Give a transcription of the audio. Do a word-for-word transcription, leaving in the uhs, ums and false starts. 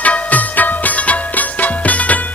(no speech)